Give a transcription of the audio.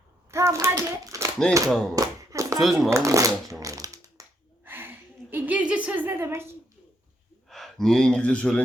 Tamam hadi. Ne tamam? Söz mü almayacaksın akşama kadar? İngilizce söz ne demek? Niye İngilizce söyle?